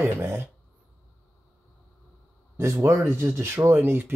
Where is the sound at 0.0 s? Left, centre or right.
Right.